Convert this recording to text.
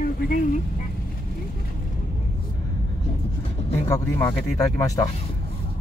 遠隔で今開けていただきました。